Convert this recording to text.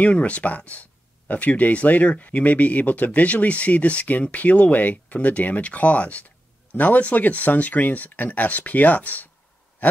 Response. A few days later, you may be able to visually see the skin peel away from the damage caused. Now let's look at sunscreens and SPFs.